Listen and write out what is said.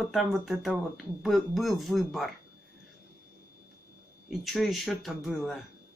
Там вот это вот был выбор. И что еще-то было?